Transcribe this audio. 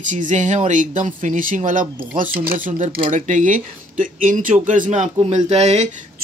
चीज़ें हैं और एकदम फिनिशिंग वाला बहुत सुंदर सुंदर प्रोडक्ट है ये। तो इन चोकर्स में आपको मिलता है।